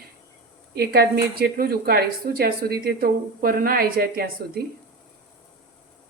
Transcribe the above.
એકાદ મિનિટ જેટલું જ ઉકાળીશું, જ્યાં સુધી તે તો ઉપર ના આવી જાય ત્યાં સુધી.